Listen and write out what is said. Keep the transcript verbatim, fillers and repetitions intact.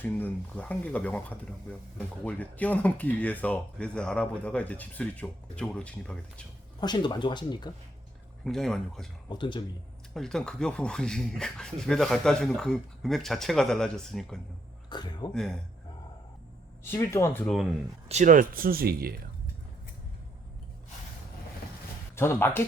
있는 그 한계가 명확하더라고요. 그걸 이제 뛰어넘기 위해서 그래서 알아보다가 이제 집수리 쪽 쪽으로 진입하게 됐죠. 훨씬 더 만족하십니까? 굉장히 만족하죠. 어떤 점이? 일단 급여 부분이 집에다 갖다 주는 그 금액 자체가 달라졌으니까요. 그래요? 네. 십 일 동안 들어온 칠월 순수익이에요. 저는 마케팅.